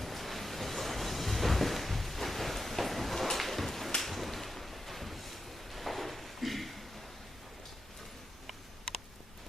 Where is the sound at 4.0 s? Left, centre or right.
Centre.